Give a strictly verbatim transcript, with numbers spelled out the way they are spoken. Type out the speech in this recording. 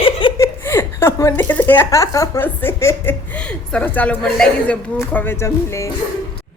મને આવશે. સરસ, ચાલો, મને લાગી છે ભૂખ, હવે જમી લે.